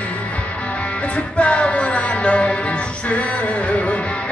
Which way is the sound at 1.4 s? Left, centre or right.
Left.